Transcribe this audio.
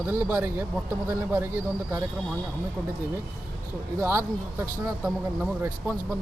ಮೊಟ್ಟ ಮೊದಲನೇ ಬಾರಿಗೆ ಇದೊಂದು ಕಾರ್ಯಕ್ರಮ ಹಮ್ಮಿಕೊಂಡಿದ್ದೀವಿ. ಸೊ ಇದು ಆದ ತಕ್ಷಣ ನಮಗೆ ರೆಸ್ಪಾನ್ಸ್ ಬಂದ.